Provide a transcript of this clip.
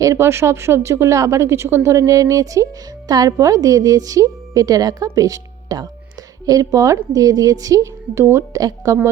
এরপর সব সবজিগুলো আবারও কিছুক্ষণ ধরে নেড়ে নিয়েছি। তারপর দিয়ে দিয়েছি বেটে রাখা পেস্টটা। এরপর দিয়ে দিয়েছি দুধ 1 কাপ।